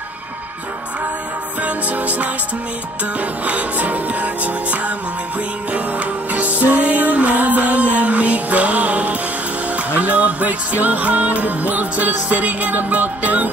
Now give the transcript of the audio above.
You tell your friends it was nice to meet them. Take me back to a time only we knew. You say you'll never let me go. I know it breaks your heart to move to the city in the motel.